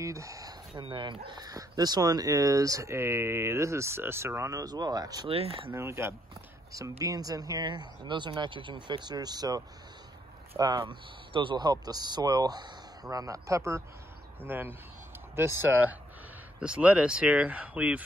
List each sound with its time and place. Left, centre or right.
0.0 s a sound: right
0.7 s speech: right
1.4 s speech: right
5.7 s speech: right
7.1 s speech: right
8.0 s speech: right
10.6 s speech: right
14.4 s speech: right